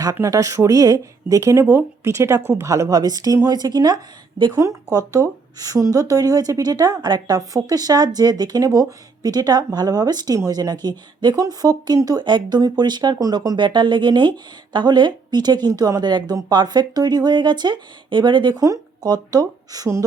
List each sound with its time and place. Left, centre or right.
0.2 s a woman's voice: right
2.9 s a woman's voice: right
3.4 s speech: right
5.5 s a woman's voice: right
7.1 s speech: right
12.0 s speech: right
15.7 s speech: right
18.6 s speech: right